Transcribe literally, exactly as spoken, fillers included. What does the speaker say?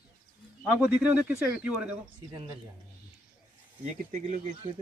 आपको दिख रहे होंगे किससे एक्टिव हो रहे हैं, देखो। सीधे अंदर जा रहे हैं। ये कितने किलो केचुए थे?